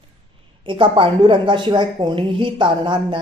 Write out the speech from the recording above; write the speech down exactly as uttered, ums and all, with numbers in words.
एका पांडुरंगाशिवाय कोणीही तारणार नाही.